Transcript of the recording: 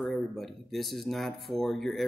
For everybody. This is not for your